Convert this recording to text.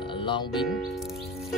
Long Beach.